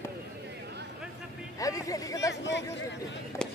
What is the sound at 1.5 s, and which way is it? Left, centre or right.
Speech, centre.